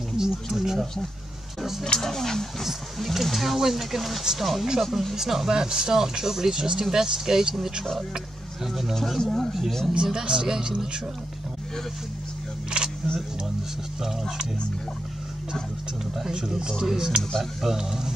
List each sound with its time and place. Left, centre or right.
0.2 s a sound: centre
0.5 s speech: centre
1.6 s a sound: centre
1.9 s speech: centre
2.6 s speech: centre
4.8 s speech: centre
5.1 s speech: centre
8.9 s speech: centre
10.0 s speech: centre
12.7 s single-lens reflex camera: right
16.2 s speech: centre
17.2 s speech: centre
17.6 s speech: centre